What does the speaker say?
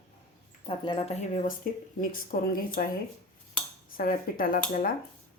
तर आपल्याला आता हे व्यवस्थित मिक्स करून घ्यायचं आहे. सगळ्या पिठाला आपल्याला.